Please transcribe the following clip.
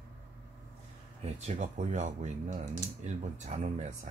예, 제가 보유하고 있는 일본 자눔 회사.